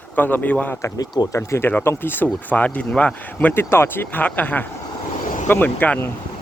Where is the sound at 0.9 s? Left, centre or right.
Left.